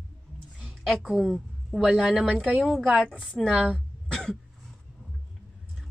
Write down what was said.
Eh kung wala naman kayong guts na